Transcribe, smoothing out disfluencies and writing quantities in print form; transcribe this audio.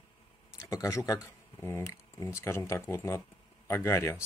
Покажу, как, скажем так, вот на агаре.